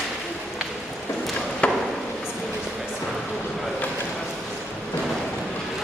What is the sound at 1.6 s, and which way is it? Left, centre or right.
Chop, left.